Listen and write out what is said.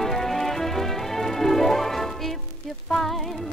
If you find